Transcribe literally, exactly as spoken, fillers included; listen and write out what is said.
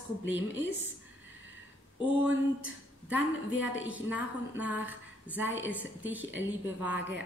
Problem ist. Und dann werde ich nach und nach, sei es dich, liebe Waage,